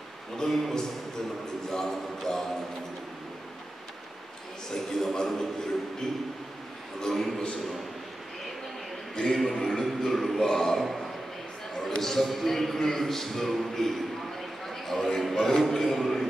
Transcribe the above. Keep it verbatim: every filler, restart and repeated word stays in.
முதல் வசனத்தை நம்முடைய தியானத்திற்காக நாம் எடுத்துக்கொள்வோம். சங்கீதம் அறுபத்தி எட்டு முதல் வசனம். தேவன் எழுந்தருளுவார், அவருடைய சத்துருக்கள் சிதறுண்டு அவரை பகைக்கிறவர்கள்.